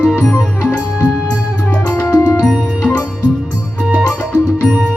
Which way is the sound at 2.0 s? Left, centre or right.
Left.